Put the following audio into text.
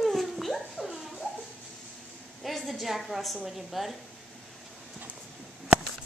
There's the Jack Russell in you, bud.